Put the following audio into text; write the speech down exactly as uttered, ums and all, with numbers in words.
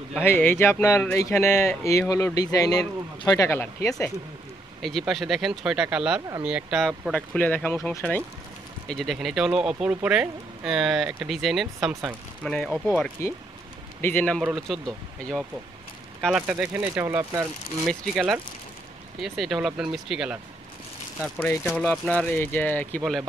ভাই এই যে আপনার এইখানে এই হলো ডিজাইনের ছয়টা কালার, ঠিক আছে? এই যে পাশে দেখেন ছয়টা কালার, আমি একটা প্রোডাক্ট খুলে দেখাবো, সমস্যা নাই। এই যে দেখেন এটা হলো অপোর উপরে একটা ডিজাইনের স্যামসাং, মানে অপো আর কি। ডিজাইন নাম্বার হলো চোদ্দো। এই যে অপো কালারটা দেখেন, এটা হলো আপনার মিস্ট্রি কালার, ঠিক আছে? এটা হলো আপনার মিস্ট্রি কালার। তারপরে এটা হলো আপনার এই যে কি বলে।